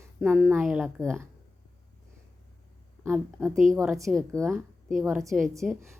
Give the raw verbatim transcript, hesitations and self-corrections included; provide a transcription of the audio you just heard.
നന്നായി ഇളക്കുക. തീ കുറച്ച് വെക്കുക. തീ കുറച്ച് വെച്ച്.